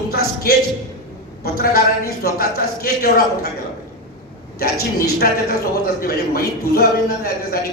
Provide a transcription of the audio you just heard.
तुमचा स्केच, पत्रकारांनी स्वतःचा स्केच एवढा मोठा केला पाहिजे, त्याची निष्ठा त्याच्यासोबत असली पाहिजे. मी तुझं अभिनंदन याच्यासाठी.